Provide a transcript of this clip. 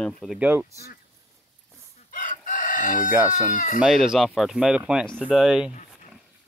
For the goats. And we've got some tomatoes off our tomato plants today.